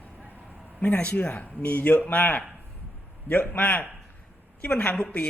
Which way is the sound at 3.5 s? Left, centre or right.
Left.